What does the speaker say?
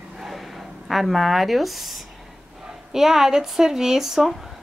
Armários e a área de serviço.